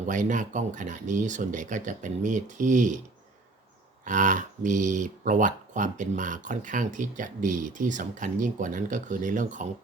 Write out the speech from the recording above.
ไว้หน้ากล้องขณะนี้ส่วนใหญ่ก็จะเป็นมีดที่ มีประวัติความเป็นมาค่อนข้างที่จะดีที่สำคัญยิ่งกว่านั้นก็คือในเรื่องของ